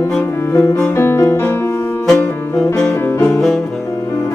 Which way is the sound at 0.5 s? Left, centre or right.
Left.